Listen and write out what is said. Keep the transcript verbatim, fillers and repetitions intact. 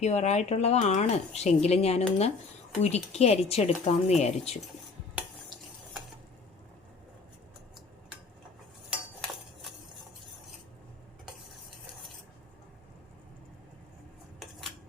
പ്യുവറായിട്ടുള്ളതാണ്, പക്ഷെ എങ്കിലും ഞാനൊന്ന് ഉരുക്കി അരിച്ചെടുക്കാമെന്ന് വിചാരിച്ചു.